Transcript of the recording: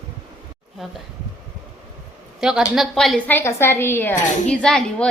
हो का? तेव्हा नखपालीस आहे का सारी ही झाली व.